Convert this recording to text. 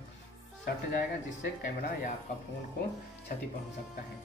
सट जाएगा, जिससे कैमरा या आपका फ़ोन को क्षति पहुंच सकता है।